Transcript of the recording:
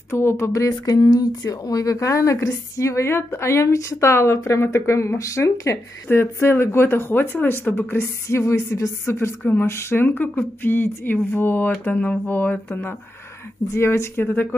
Топ, обрезка нити. Ой, какая она красивая. А я мечтала прямо о такой машинке. Что я целый год охотилась, чтобы красивую себе суперскую машинку купить. И вот она, вот она. Девочки, это такой